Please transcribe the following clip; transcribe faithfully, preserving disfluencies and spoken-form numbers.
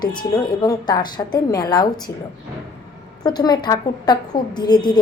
ছিল এবং তার সাথে মেলাও ছিল। প্রথমে ঠাকুরটা খুব ধীরে ধীরে।